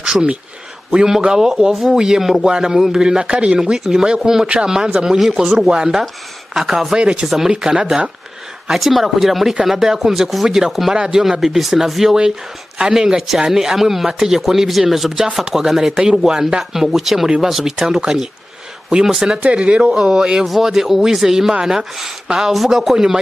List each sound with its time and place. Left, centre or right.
0.0 s speech: right
1.7 s speech: centre
6.5 s speech: centre
7.0 s speech: right
7.2 s speech: centre
7.5 s speech: right
8.7 s speech: centre
19.4 s speech: right
19.8 s speech: centre